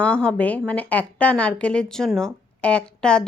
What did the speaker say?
হবে, মানে একটা নারকেলের জন্য একটা।